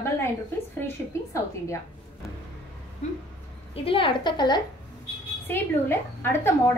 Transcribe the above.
99 rupees, free shipping South India. இதில் அடுத்த colour சீ ப்ளூவில் அடுத்த மாடல்.